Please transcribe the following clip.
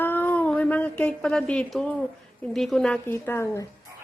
Wow, may mga cake pala dito. Hindi ko nakita.